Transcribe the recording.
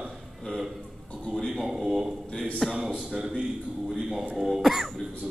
Ko govorimo o tej samooskrbi in ko govorimo o, rekel,